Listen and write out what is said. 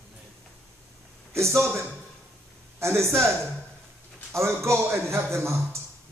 He saw them and he said, "I will go and help them out."